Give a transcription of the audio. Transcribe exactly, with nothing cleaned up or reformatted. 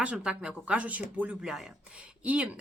Скажімо так, м'яко кажучи, полюбляє. І